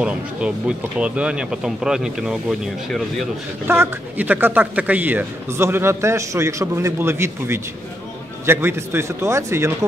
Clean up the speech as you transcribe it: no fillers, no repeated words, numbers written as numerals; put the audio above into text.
Что будет похолодание, потом праздники новогодние, все разъедутся. И так далее. Так, і така тактика є. З огляду на те, що якщо б в них була відповідь, як вийти з тої ситуації, Янукович.